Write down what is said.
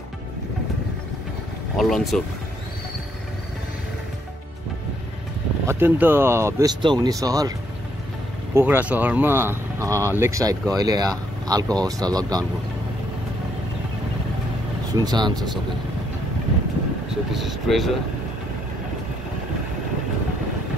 Allen चोक अत्यन्त व्यस्त हुने सहर पोखरा सहरमा लेक साइडको अहिले हालको अवस्था लकडाउनको सुनसान छ सबै। So this is treasure.